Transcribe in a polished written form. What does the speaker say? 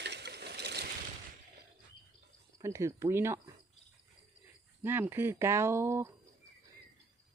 เพิ่นถืกปุ๋ยเนาะ งามคือเก่า